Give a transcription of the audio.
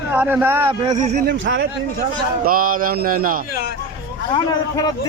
আরে না, বেশি ছিলাম 350। তার এখন নেয় না। ফেরত।